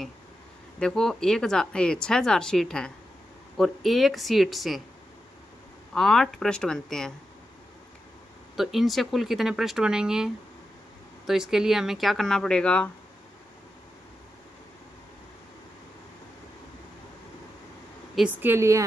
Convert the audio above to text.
देखो 6000 सीट हैं और एक सीट से 8 पृष्ठ बनते हैं, तो इनसे कुल कितने पृष्ठ बनेंगे? तो इसके लिए हमें क्या करना पड़ेगा, इसके लिए।